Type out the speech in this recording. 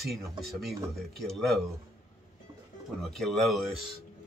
Vecinos, mis amigos de aquí al lado. Bueno, aquí al lado es